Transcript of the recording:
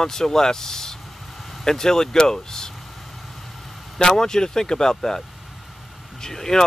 Months or less until it goes. Now, I want you to think about that.